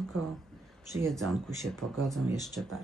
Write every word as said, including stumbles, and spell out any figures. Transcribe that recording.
Przy jedzonku się pogodzą jeszcze bardziej.